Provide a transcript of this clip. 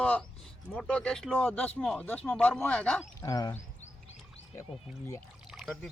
મોટો કેસલો 10મો 12મો હે કા? હા.